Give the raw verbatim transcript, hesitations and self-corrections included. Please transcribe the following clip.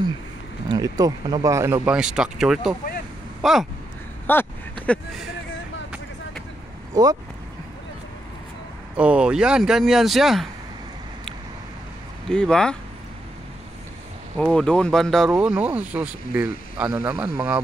Ito, ano ba, ano ba ang structure ito? Oh. Ha. Op. Oh, yan, ganyan siya. Di ba? Oh, doon banda roon, no. So, bil, ano naman, mga